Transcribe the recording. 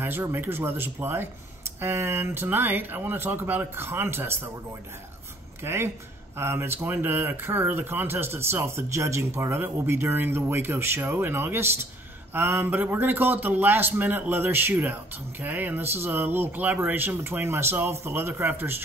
Heiser, Maker's Leather Supply, and tonight I want to talk about a contest that we're going to have, okay? It's going to occur, the contest itself, the judging part of it, will be during the Waco show in August, but we're going to call it the Last Minute Leather Shootout, okay? And this is a little collaboration between myself, the Leathercrafters